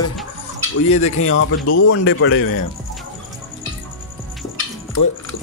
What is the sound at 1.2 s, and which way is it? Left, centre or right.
A man's voice, left.